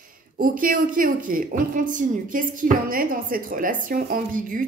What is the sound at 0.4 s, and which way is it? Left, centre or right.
Speech, right.